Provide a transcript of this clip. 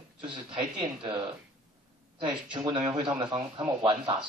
就是台电的在全国能源会他们玩法。